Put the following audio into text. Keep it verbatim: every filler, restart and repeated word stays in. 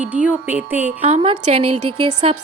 Video পেতে আমার চ্যানেলটিকে।